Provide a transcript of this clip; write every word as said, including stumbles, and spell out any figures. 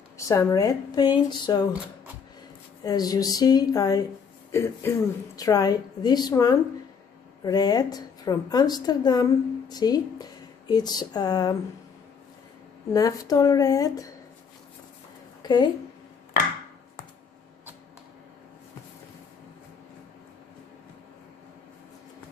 Some red paint. So as you see, I try this one, red from Amsterdam. See, it's um, Naphthol red. Okay.